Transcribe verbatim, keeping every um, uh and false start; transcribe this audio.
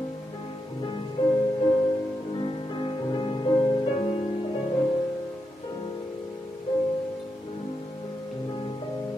(no speech)